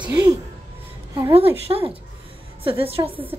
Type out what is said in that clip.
Dang, I really should. So this dress is a